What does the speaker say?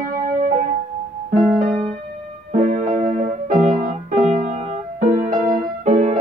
(no speech)